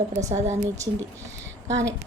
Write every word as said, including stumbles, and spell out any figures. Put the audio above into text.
ప్రసాదాన్ని ఇచ్చింది. కానీ.